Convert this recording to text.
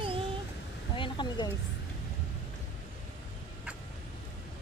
Ayan na kami, guys.